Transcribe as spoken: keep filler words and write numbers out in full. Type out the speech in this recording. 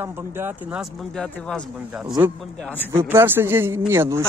Там бомбят, и нас бомбят, и вас бомбят. Ви, Всех бомбят. Ви перший день, ні, ну.